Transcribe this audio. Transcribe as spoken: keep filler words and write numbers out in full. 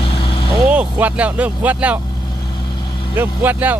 โอ้ขวดแล้วเริ่มขวดแล้ว เริ่มขวดแล้ว